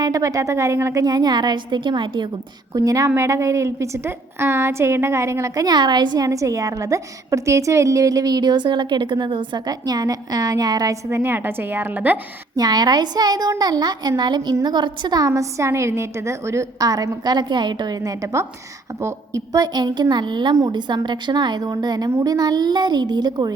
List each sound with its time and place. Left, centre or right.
0.0 s a woman's voice: right
1.0 s a woman's voice: right
2.7 s a woman's voice: right
5.6 s a woman's voice: right
6.2 s a woman's voice: right
9.6 s a woman's voice: right
11.1 s a woman's voice: right
12.5 s a woman's voice: right
15.3 s a woman's voice: right
20.6 s a woman's voice: right